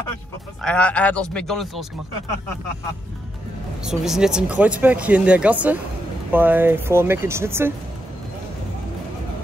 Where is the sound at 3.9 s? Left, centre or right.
Centre.